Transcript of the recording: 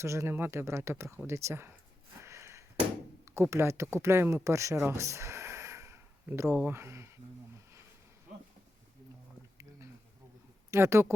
Вже нема де брати, то приходиться купляти. То купляємо ми перший раз дрова. А то.